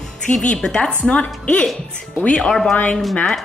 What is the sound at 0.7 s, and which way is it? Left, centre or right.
Speech, left.